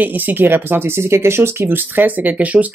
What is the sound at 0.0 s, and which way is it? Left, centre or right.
Speech, right.